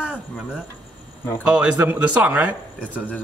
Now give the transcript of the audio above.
Remember that? No. Oh, is the song, right? It's